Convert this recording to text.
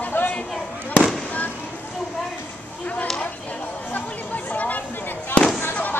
Sa Boulevard.